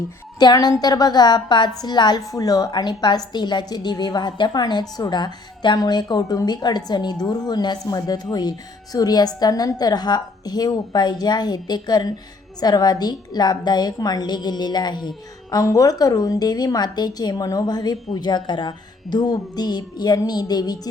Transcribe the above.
त्यानंतर बघा, 5 लाल फुलं आणि 5 तेलाचे दिवे वाहत्या पाण्यात सोडा. त्यामुळे कौटुंबिक अडचणी दूर होण्यास मदत होईल. सूर्यास्तानंतर हे उपाय जे आहे ते सर्वाधिक लाभदायक मानले गेलेले आहे. अंघोळ करून देवी मातेचे मनोभावे पूजा करा. धूप दीप यांनी देवीची.